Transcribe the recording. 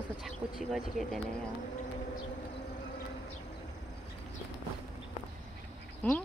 그래서 자꾸 찍어지게 되네요. 응?